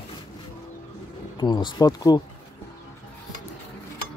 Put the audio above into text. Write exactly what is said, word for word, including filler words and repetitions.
Tu do spodku.